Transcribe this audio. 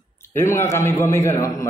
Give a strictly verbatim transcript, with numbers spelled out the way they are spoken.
Yung mga kamigo-amiga, no?